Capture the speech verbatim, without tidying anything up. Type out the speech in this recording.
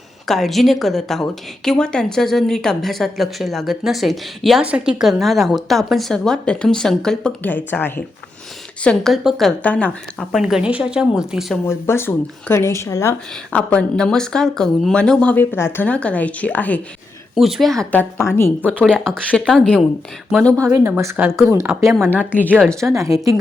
काळजीने करत आहोत किंवा त्यांचं जर नीट अभ्यासात लक्ष लागत नसेल यासाठी करणार आहोत, तर आपण सर्वात प्रथम संकल्प घ्यायचा आहे. संकल्प करताना आपण गणेशाच्या मूर्तीसमोर बसून गणेशाला आपण नमस्कार करून मनोभावे प्रार्थना करायची आहे. उजव्या हातात पाणी व थोड्या अक्षता घेऊन मनोभावे नमस्कार करून आपल्या मनातली जी अडचण आहे ती.